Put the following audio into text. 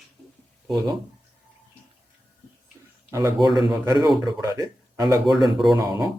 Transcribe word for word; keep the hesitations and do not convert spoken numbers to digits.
போதும். நல்லா கோல்டன், கருக விட்டுறக்கூடாது, நல்லா கோல்டன் ப்ரௌன் ஆகணும்.